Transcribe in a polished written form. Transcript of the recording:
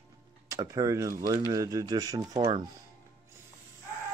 Appearing in limited edition form.